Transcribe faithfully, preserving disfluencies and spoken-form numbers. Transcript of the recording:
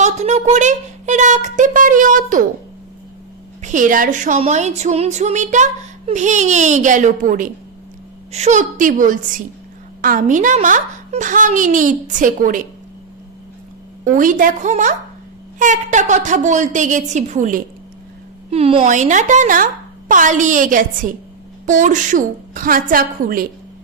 যত্ন করে রাখতে পারি অত। ফেরার সময় ঝুমঝুমিটা ভেঙেই গেল পড়ে। সত্যি বলছি, আমি না মা ভাঙিনি ইচ্ছে করে। ওই দেখো মা, একটা কথা বলতে গেছি ভুলে, ময়নাটা না পালিয়ে গেছে পরশু খাঁচা খুলে।